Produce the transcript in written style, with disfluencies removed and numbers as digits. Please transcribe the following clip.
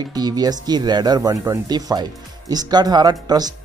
TVS की raider 125। इसका सारा ट्रस्ट।